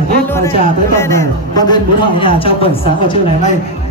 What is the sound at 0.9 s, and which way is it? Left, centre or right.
A man's voice, centre.